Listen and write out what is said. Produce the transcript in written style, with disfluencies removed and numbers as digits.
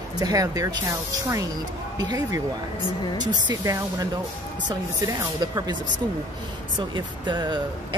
to have their child trained behavior-wise to sit down when an adult is telling you to sit down, the purpose of school. So if the